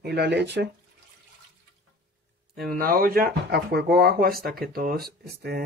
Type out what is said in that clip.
y la leche en una olla a fuego bajo hasta que todo esté